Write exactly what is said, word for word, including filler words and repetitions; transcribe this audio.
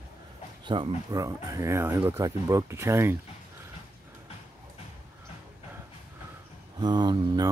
Something broke. Yeah, it looks like he broke the chain. Oh no.